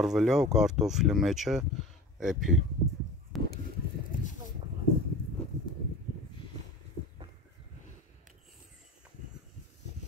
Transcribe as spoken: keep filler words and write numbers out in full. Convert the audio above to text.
Վառվել է ու կարտոֆիլը մեջը էփի։